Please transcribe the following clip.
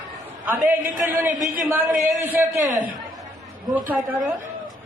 આ બે દીકરીઓની બીજી માંગણી એવી છે કે ગોથા તારે.